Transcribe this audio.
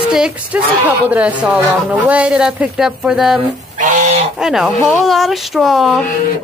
Sticks, just a couple that I saw along the way that I picked up for them. And a whole lot of straw.